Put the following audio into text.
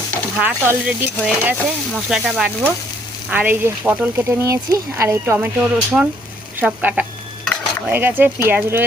ভাত অলরেডি হয়ে গেছে, মশলাটা বাটবো। আর এই যে পটল কেটে নিয়েছি, আর এই টমেটো রসুন সব কাটা হয়ে গেছে, পেঁয়াজ রয়েছে।